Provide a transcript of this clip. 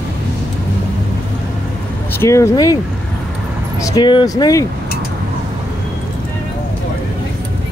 Excuse me. Excuse me.